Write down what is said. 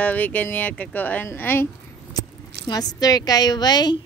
Sabi kaniya kakuan ay. Master kayo bay.